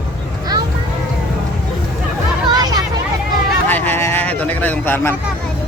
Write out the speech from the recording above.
เอามา พ่ออยากให้กระต่าย ให้ตัวนี้ก็ได้สงสารมัน กระต่าย